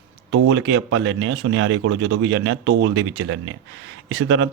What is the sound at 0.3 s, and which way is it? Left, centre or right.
Speech, right.